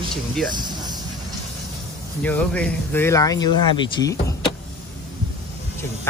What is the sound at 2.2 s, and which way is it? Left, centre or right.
Speech, centre.